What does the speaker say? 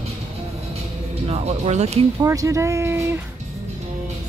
Not what we're looking for today.